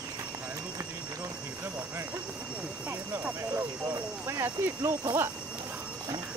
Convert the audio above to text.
ถ่ายรูปไปดีเดี๋ยวโดนถีบแล้วบอกให้ ไม่อะถีบลูกเขาอะ